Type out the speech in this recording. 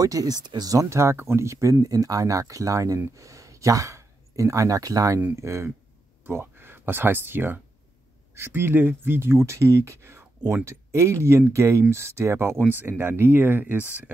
Heute ist Sonntag und ich bin in einer kleinen, was heißt hier? Spiele, Videothek und Alien Games, der bei uns in der Nähe ist.